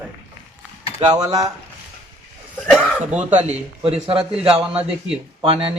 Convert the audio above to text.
गावाला सभोवताली परिसरातील गावांना देखील पाण्याने.